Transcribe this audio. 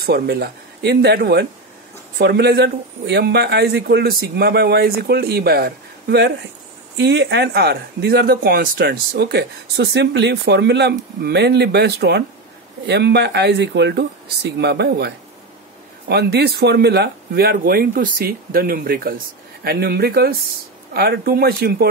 Formula. In that one, formula is that M by I is equal to sigma by Y is equal to E by R, where E and R, these are the constants. Okay, so simply formula mainly based on M by I is equal to sigma by Y. On this formula we are going to see the numericals, and numericals are too much important.